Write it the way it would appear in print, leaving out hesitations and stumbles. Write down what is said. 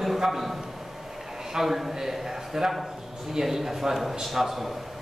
من قبل حول اختراق الخصوصية للأفراد وأشخاصهم.